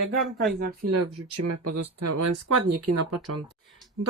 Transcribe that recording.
Garnka i za chwilę wrzucimy pozostałe składniki na początek. Do